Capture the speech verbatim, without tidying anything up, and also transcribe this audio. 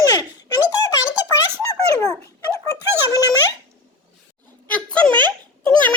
না, আমি তো বাড়িতে পড়াশোনা করব, আমি কোথাও যাব না মা। আচ্ছা মা, তুমি।